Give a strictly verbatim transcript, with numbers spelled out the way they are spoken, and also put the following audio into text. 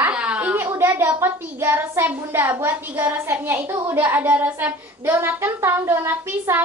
Iya. Ini udah dapat tiga resep Bunda. Buat tiga resepnya itu udah ada resep donat kentang, donat pisang,